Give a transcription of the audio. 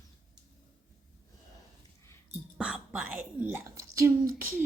Baba, I love Chumki.